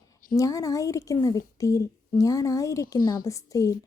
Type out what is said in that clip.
ഞാനായിരിക്കുന്ന വ്യക്തിയിൽ, ഞാനായിരിക്കുന്ന അവസ്ഥയിൽ.